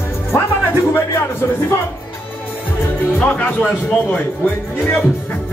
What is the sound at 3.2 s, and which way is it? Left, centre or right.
Speech, left.